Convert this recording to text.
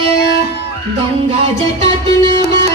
Ganga जटातून.